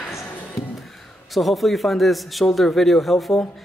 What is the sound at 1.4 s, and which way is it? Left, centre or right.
A man's voice, centre.